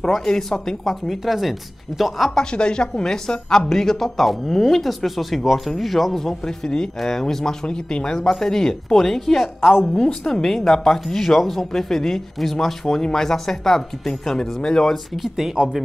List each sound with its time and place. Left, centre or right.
0.1 s speech: centre
2.5 s a woman's voice: left
7.6 s a woman's voice: centre
9.9 s a woman's voice: centre
10.6 s a woman's voice: centre
15.1 s speech: centre